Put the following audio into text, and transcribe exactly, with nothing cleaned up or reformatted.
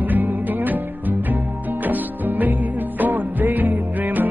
Custom made for a daydreaming.